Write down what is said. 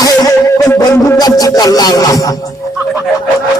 आहे, पण बंदुकात चिकाल लागला.